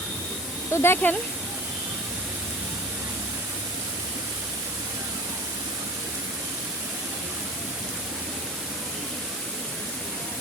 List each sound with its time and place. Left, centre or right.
0.7 s speech: left